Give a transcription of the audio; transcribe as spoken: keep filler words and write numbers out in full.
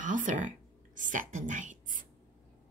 Arthur, said the knights.